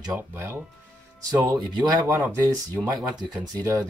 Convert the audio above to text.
Job well. So if you have one of these, you might want to consider